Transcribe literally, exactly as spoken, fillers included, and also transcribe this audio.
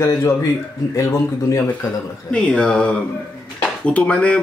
है जो अभी एल्बम की दुनिया में कदम रख रहे हैं? नहीं, आ, वो तो मैंने।